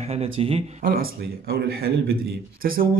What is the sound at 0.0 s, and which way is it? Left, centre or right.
A man's voice, right.